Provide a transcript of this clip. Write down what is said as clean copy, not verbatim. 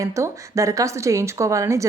దరఖాస్తు చేయించుకోవాలని.